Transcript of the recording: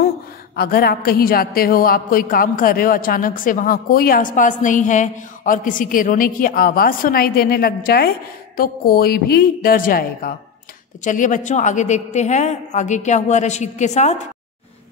अगर आप कहीं जाते हो, आप कोई काम कर रहे हो, अचानक से वहाँ कोई आसपास नहीं है और किसी के रोने की आवाज़ सुनाई देने लग जाए तो कोई भी डर जाएगा। तो चलिए बच्चों, आगे देखते हैं आगे क्या हुआ रशीद के साथ।